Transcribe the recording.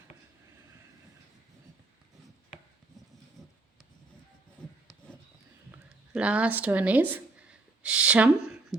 Last one is Sham.